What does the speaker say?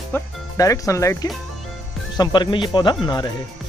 पर direct sunlight के संपर्क में ये पौधा ना रहे।